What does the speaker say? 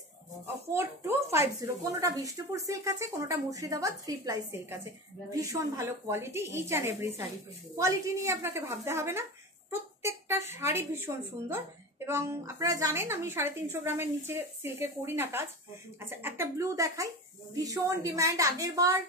4250। কোনোটা বিষ্ণুপুর সিল্ক আছে, কোনোটা মুর্শিদাবাদ three ply silk আছে। ভীষণ ভালো quality, each and every sari. Quality নিয়ে আপনাকে ভাবতে হবে না, প্রত্যেকটা শাড়ি ভীষণ সুন্দর। এবং আপনারা জানেন আমি 350 গ্রামের নিচে সিল্কে করি না কাজ। আচ্ছা, একটা ব্লু দেখাই, ভীষণ ডিম্যান্ড। আগের বার।